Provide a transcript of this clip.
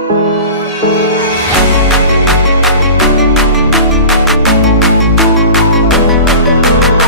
(no speech)